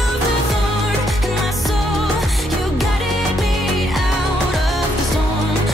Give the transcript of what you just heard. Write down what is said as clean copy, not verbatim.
The thorn in my soul, you guided me out of the storm.